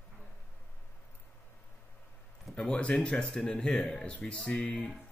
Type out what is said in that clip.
And what is interesting in here is we see